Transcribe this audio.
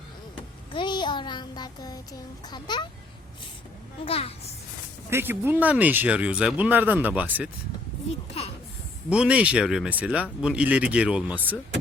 Gri oranda gördüğüm kadar gaz. Peki bunlar ne işe yarıyor Uzay? Bunlardan da bahset. Vites. Bu ne işe yarıyor mesela? Bunun ileri geri olması.